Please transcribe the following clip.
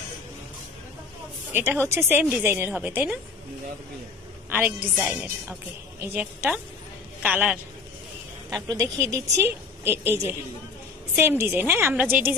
এটা হচ্ছে সেম ডিজাইনের হবে, তাই না? আরেক ডিজাইনের। ওকে, এই যে একটা কালার, তারপর দেখিয়ে দিচ্ছি এই যে সেম ডিজাইন। হ্যাঁ, আমরা যে